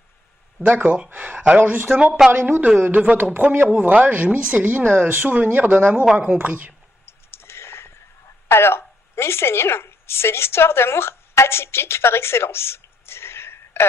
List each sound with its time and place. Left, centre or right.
0.7 s speech: centre
2.2 s a woman's voice: centre
2.8 s a woman's voice: right
7.1 s a sound: left
8.5 s a woman's voice: left